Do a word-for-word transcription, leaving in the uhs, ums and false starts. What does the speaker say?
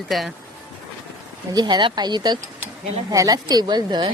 तर म्हणजे ह्याला पाहिजे तर ह्याला स्टेबल धर.